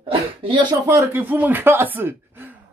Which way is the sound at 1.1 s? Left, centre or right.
Right.